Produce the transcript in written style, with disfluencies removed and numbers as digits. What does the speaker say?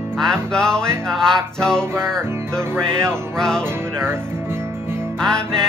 I'm going October, the railroad earth. I'm